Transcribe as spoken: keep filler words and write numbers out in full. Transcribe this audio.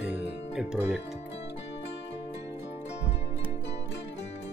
el, el proyecto.